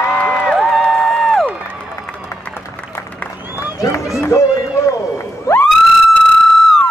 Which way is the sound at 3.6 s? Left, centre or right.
Left.